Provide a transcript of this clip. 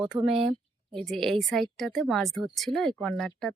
প্রথমে এই যে এই সাইডটাতে মাছ ধরছিল, এই কর্নারটা।